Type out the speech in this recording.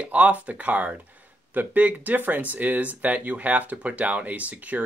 Off the card. The big difference is that you have to put down a security.